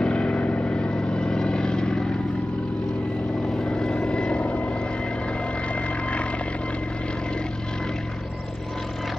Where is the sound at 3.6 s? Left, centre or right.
Centre.